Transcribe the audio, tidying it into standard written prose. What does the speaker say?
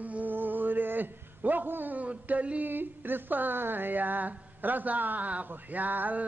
أموري وقلت لي رصايا رزاق يا.